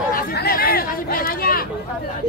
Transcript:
Kasih pialanya.